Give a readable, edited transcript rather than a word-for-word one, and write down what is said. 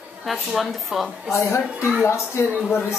That's wonderful. I heard till last year you were